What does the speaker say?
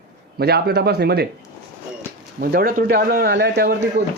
म्हणजे आपल्या तपासणीमध्ये. मग जेवढ्या त्रुटी आढळून आल्या त्यावरती.